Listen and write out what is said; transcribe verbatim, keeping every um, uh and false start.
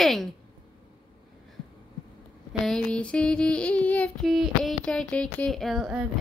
A B C D E F G H I J K L M.